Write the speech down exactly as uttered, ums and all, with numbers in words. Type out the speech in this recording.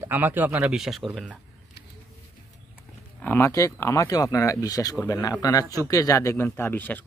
আমাকেও আপনারা বিশ্বাস করবেন না, আমাকে আমাকেও আপনারা বিশ্বাস করবেন না, আপনারা চোখে যা দেখবেন তা বিশ্বাস করবেন।